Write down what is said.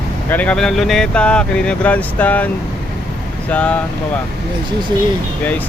Galing kami ng Luneta, Quirino Grandstand, sa ano ba ba? BICC. BICC.